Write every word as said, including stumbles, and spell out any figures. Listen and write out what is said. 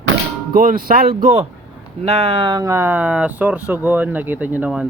Gonzalgo ng ah, Sorsogon. Nakita nyo naman.